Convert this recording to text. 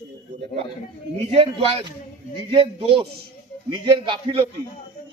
নিজের দোষ, নিজের গাফিলতি।